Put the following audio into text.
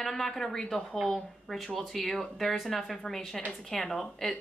And I'm not gonna read the whole ritual to you. There's enough information. It's a candle.